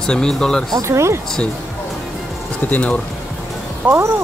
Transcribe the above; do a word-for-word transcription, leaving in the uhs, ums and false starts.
once mil dólares. ¿once mil? Sí. Es que tiene oro. ¿Oro?